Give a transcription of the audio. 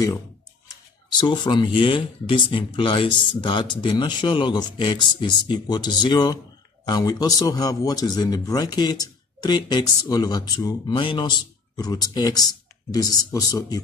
0. So from here, this implies that the natural log of x is equal to 0, and we also have what is in the bracket, 3x all over 2 minus root x. This is also equal.